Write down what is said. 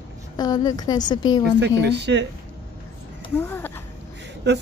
Oh, look, there's a bee one here. He's taking a shit. What? That's